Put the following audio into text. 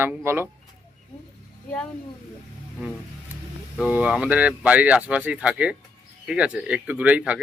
নাম বলো। তো আমাদের বাড়ির আশেপাশেই থাকে, ঠিক আছে, একটু দূরেই থাকে।